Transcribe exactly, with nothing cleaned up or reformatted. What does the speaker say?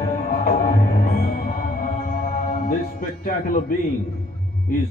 This spectacular being is